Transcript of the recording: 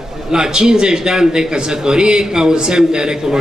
La 50 de ani de căsătorie, ca un semn de recunoștință.